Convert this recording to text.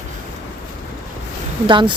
В даних